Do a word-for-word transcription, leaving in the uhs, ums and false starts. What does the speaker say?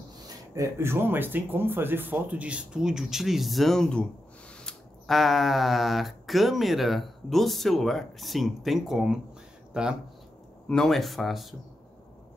É, João, mas tem como fazer foto de estúdio utilizando a câmera do celular? Sim, tem como, tá? Não é fácil.